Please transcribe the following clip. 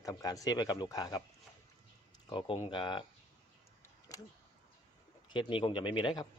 ทำการเซฟให้กับลูกค้าครับ ก็คงจะ เคสนี้คงจะไม่มีอะไรครับ